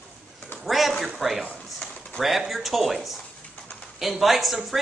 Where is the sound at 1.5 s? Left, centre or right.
Left.